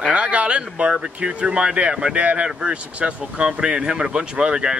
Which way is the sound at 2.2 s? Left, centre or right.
Right.